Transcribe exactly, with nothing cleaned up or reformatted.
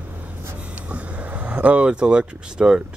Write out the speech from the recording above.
Oh, it's electric start.